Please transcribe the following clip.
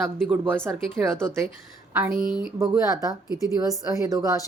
अगदी गुड बॉयसारखे खेळत होते. आणि बघूया आता किती दिवस हे दोघं असे.